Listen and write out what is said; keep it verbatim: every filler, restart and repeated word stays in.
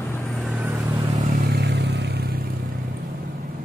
(no speech)